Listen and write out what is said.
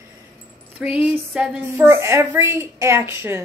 3 7s. For every action.